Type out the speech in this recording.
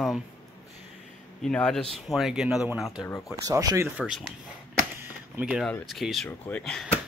You know, I just want to get another one out there real quick. So I'll show you the first one. Let me get it out of its case real quick.